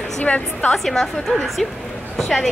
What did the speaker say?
J'ai ma petite tasse, il y a ma photo dessus. Je suis avec